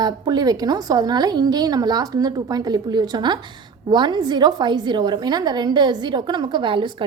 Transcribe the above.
புள்ளி வைக்கணும். ஸோ அதனால் இங்கேயும் நம்ம லாஸ்ட்லேருந்து 2 பாயிண்ட் தள்ளி புள்ளி வச்சோன்னா 1050 வரும். ஏன்னா இந்த ரெண்டு ஜீரோக்கு நமக்கு வேல்யூஸ்.